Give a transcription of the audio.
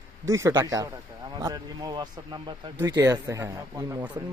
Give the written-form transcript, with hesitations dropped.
200 টাকা। 200 টাকা। আমাদের imo WhatsApp number থাকবে, দুইটাই আছে, হ্যাঁ, ইমো হোয়াটসঅ্যাপ।